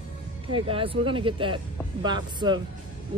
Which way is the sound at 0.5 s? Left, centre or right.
Right.